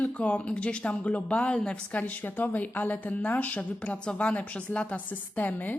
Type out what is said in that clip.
Tylko gdzieś tam globalne w skali światowej, ale te nasze wypracowane przez lata systemy.